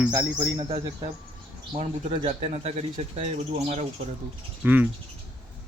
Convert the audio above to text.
ચાલી ફરી નહોતા શકતા, મળમૂત્ર જાતે નહોતા કરી શકતા, એ બધું અમારા ઉપર હતું.